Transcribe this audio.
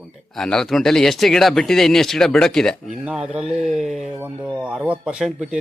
40 ಗುಂಟೆಯಲ್ಲಿ ಎಷ್ಟು ಗಿಡ ಬಿಟ್ಟಿದೆ, ಇನ್ನು ಎಷ್ಟು ಗಿಡ ಬಿಡೋಕ್ಕಿದೆ? ಇನ್ನು ಅದರಲ್ಲಿ ಒಂದು 60% ಬಿಟ್ಟಿದೆ.